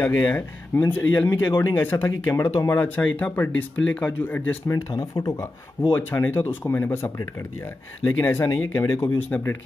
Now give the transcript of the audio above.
गया है। Means Realme के अकॉर्डिंग ऐसा था कि कैमरा तो हमारा अच्छा ही था, पर डिस्प्ले का जो एडजस्टमेंट था ना फोटो का, वो अच्छा नहीं था, तो उसको मैंने बस अपडेट कर दिया है। लेकिन ऐसा नहीं है, कैमरे को भी उसने अपडेट।